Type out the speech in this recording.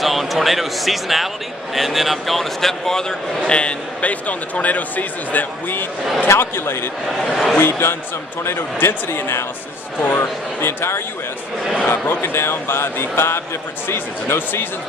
On tornado seasonality, and then I've gone a step farther, and based on the tornado seasons that we calculated, we've done some tornado density analysis for the entire U.S., broken down by the 5 different seasons. And those seasons